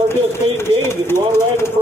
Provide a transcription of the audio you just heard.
Artist Peyton Gaines, if you want to ride the